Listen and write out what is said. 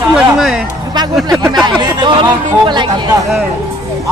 Lagimai. Gípagom lagimai. Dolung dupé lagi.